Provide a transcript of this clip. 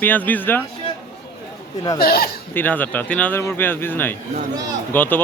পেঁয়াজ বীজটা 3000 টাকা। 3000 উপর পেঁয়াজ বীজ নাই। গত।